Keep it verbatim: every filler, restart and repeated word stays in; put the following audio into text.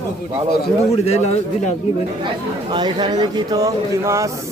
আর এখানে দেখি তো কি মাছ।